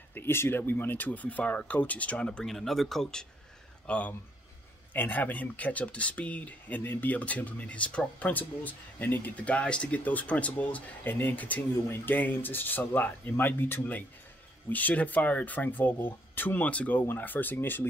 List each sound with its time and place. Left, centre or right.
0.1 s speech: left; by 2.4 s centre
2.4 s speech: centre
3.8 s speech: left